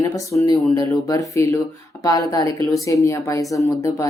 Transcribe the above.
మినప సున్ని ఉండలు, బర్ఫీలు, పాల తాలికలు, సేమియా పాయసం, ముద్ద.